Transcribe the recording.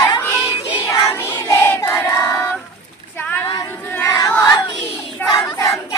धरतीची आम्ही लेकर. शाळा होती. चमचमत्या.